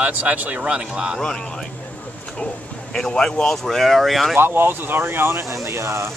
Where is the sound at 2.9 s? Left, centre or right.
Centre.